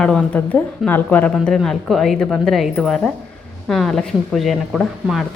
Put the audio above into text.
ಮಾಡುವಂಥದ್ದು. 4 ವಾರ ಬಂದರೆ 4, 5 ಬಂದರೆ 5 ವಾರ ಲಕ್ಷ್ಮೀ ಪೂಜೆಯನ್ನು ಕೂಡ ಮಾಡ್ತಾರೆ.